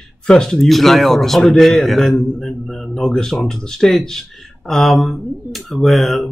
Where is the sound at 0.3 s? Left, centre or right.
Centre.